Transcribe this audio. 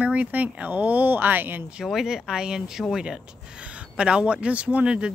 Everything. Oh, I enjoyed it. I enjoyed it. But I just wanted to